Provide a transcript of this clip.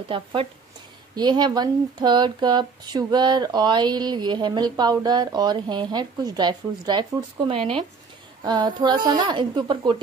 फटाफट। ये है 1/3 cup sugar, oil, ये है मिल्क पाउडर और है कुछ dry fruits. Dry fruits को मैंने थोड़ा सा ना इनके ऊपर कोटिंग।